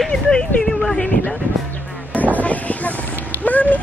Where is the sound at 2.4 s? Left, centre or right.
Left.